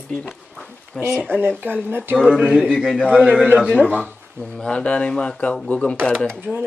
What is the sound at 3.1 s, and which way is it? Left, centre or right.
Speech, right.